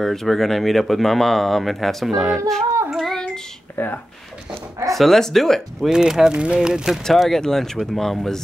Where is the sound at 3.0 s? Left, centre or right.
Centre.